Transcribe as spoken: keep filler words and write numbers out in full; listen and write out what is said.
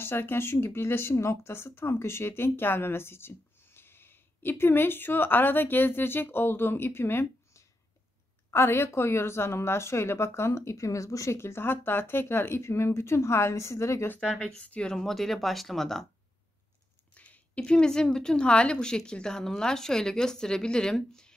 Başlarken çünkü birleşim noktası tam köşeye denk gelmemesi için. İpimi şu arada gezdirecek olduğum ipimi araya koyuyoruz hanımlar. Şöyle bakın, ipimiz bu şekilde. Hatta tekrar ipimin bütün halini sizlere göstermek istiyorum modele başlamadan. İpimizin bütün hali bu şekilde hanımlar. Şöyle gösterebilirim.